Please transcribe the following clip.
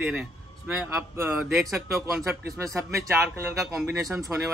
दे रहे हैं। इसमें आप देख सकते हो कॉन्सेप्ट, इसमें सब में 4 कलर का कॉम्बिनेशन होने वाला।